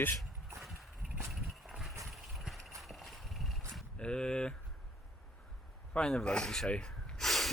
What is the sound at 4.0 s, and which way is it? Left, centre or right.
Speech, centre.